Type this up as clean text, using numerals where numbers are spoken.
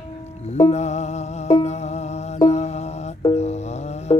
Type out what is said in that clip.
ላ ላ ላ ላ።